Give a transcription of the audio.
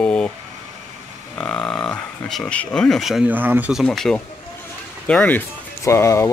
Actually, I think I've shown you the harnesses, I'm not sure. They're only, what